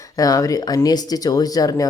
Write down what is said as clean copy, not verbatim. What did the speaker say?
അവർ അന്വേഷിച്ച് ചോദിച്ചറിഞ്ഞ്.